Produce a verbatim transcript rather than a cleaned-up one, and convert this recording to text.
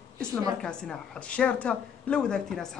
Isla markaasina aad share-ta la wadaagtiin.